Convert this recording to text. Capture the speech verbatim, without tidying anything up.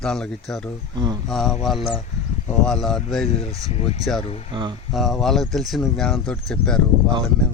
దానిలోకి ఇచ్చారు. ఉమ్. ఆ, వాళ్ళ వాళ్ళ అడ్వైజర్స్ వచ్చారు. ఆ. ఆ, వాళ్ళకి తెలిసిన జ్ఞానంతో చెప్పారు. వాళ్ళ మేము.